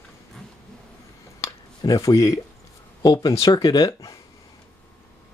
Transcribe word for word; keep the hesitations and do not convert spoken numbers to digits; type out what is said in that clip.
And if we open circuit it,